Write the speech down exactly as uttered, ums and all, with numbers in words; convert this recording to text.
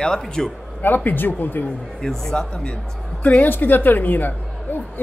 Ela pediu. Ela pediu o conteúdo. Exatamente. O cliente que determina. Eu,